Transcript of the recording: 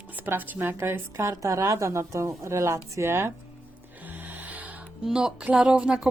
Sprawdźmy, jaka jest karta rada na tę relację. No, klarowna.